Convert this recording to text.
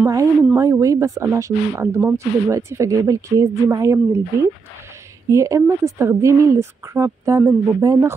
معايا من ماي واي، بس أنا عشان عند مامتي دلوقتي فجايبه الكياس دي معايا من البيت. يا اما تستخدمي ال scrub ده من بوبانا.